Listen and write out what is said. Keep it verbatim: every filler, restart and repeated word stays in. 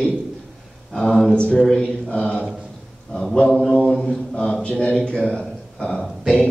Um, it's very uh, uh, well-known uh, genetic uh, uh, bank.